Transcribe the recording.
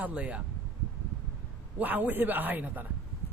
Hadlayaa waxaan wixiiba ahayn haddana.